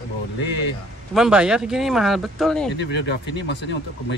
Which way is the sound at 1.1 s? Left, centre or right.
Centre.